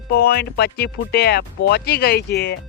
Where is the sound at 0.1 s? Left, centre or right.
Left.